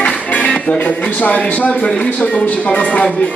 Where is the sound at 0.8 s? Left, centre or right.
Left.